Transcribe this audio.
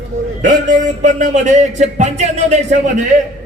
दरडोई उत्पन्नामध्ये 195 देशामध्ये.